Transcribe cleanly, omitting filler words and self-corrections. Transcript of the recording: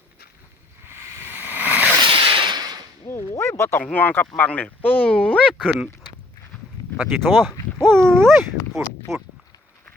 โอ้ยบ่ต้องห่วงครับบังนี่ปุ้ยขึ้น ปฏิโทโอ้ยพูดพูด